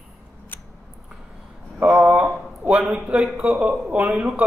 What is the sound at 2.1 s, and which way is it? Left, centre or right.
Speech, centre.